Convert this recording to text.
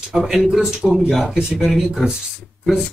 अब एनक्रस्ट को हम याद कैसे करेंगे? क्रस्ट से। क्रस्ट।